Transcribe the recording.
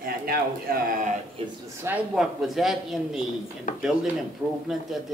And now, is the sidewalk, was that in the building improvement that